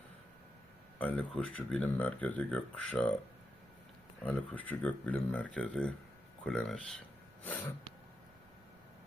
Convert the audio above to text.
Ali Kuşçu Bilim Merkezi Gökkuşağı. Ali Kuşçu Gökbilim Merkezi Kulemiz.